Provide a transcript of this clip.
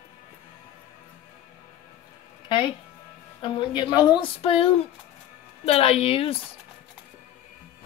Okay, I'm going to get my little spoon that I use.